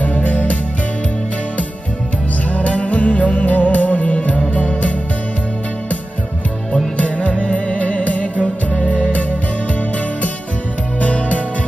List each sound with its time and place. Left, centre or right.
0.0 s music: left
2.5 s music: left
7.0 s music: left
11.0 s music: left